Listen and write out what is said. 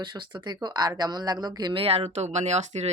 সুস্থ থেকো। আর কেমন লাগলো? ঘেমে আরও তো মানে অস্থির হয়ে।